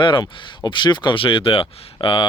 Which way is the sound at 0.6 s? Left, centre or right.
Left.